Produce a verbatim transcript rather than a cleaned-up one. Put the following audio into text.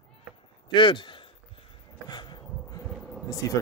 Good. Let's see if I